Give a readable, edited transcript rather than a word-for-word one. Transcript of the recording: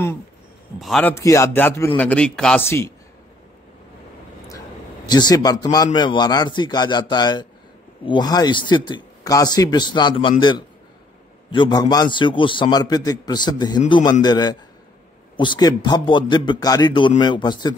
भारत की आध्यात्मिक नगरी काशी, जिसे वर्तमान में वाराणसी कहा जाता है, वहां स्थित काशी विश्वनाथ मंदिर, जो भगवान शिव को समर्पित एक प्रसिद्ध हिंदू मंदिर है, उसके भव्य और दिव्य कॉरिडोर में उपस्थित।